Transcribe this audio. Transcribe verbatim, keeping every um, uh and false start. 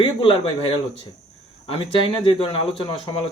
Regular ভাই viral হচ্ছে। আমি চাই না যে ধরনের আলোচনা সমালোচনা।